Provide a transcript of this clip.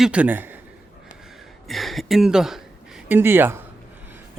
이집트네. 인도, India.